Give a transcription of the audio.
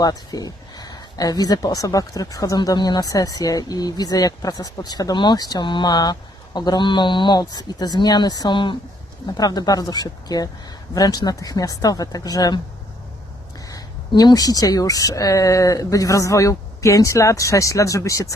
Łatwiej. Widzę po osobach, które przychodzą do mnie na sesję i widzę, jak praca z podświadomością ma ogromną moc i te zmiany są naprawdę bardzo szybkie, wręcz natychmiastowe, także nie musicie już być w rozwoju 5 lat, 6 lat, żeby się